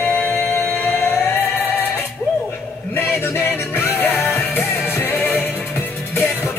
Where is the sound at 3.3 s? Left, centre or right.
Left.